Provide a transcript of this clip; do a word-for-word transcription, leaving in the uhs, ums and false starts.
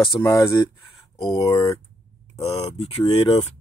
Customize it or, uh, be creative.